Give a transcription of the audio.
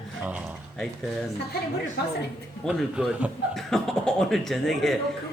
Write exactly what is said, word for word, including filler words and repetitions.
아. 하여튼 사탄이 머리를 박살냈다. 오늘 그 오늘 저녁에.